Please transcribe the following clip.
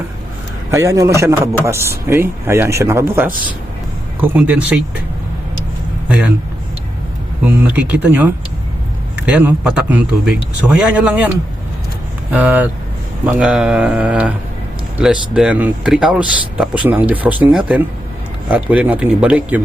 Hayaan nyo lang siya nakabukas. Okay? Hayaan siya nakabukas. Kukondensate. Ayan. Kung nakikita nyo, ayan oh, patak ng tubig. So hayaan nyo lang yan. At mga less than 3 hours, tapos na ang defrosting natin. At pwede natin ibalik yung